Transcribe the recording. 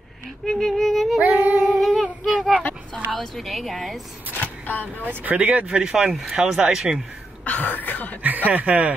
So how was your day, guys? It was pretty good, pretty fun. How was the ice cream? Oh god.